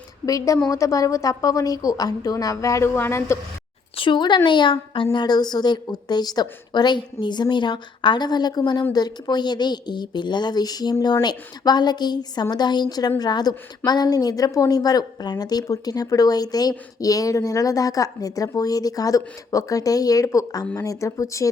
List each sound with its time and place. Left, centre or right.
0.3 s a woman's voice: left
4.0 s a woman's voice: left
5.1 s a woman's voice: left